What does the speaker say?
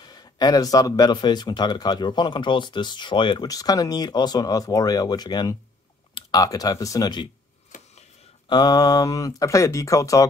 And at the start of the battle phase, you can target a card your opponent controls, destroy it, which is kind of neat. Also an Earth Warrior, which again, archetype is synergy. I play a Decode Talk.